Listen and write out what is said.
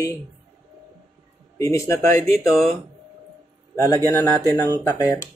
Finish na tayo dito. Lalagyan na natin ng takip.